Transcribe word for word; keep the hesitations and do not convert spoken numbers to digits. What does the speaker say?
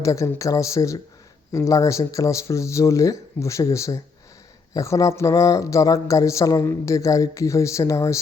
দেখেন ক্লাসের লাগাইছেন, ক্লাস জ্বলে বসে গেছে। এখন আপনারা যারা গাড়ি চালান, যে গাড়ি কি হয়েছে না হয়েছে।